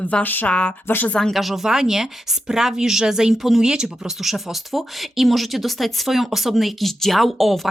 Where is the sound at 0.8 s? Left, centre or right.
Left.